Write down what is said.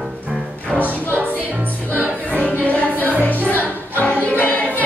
She walks into a room and you know she's a ugly.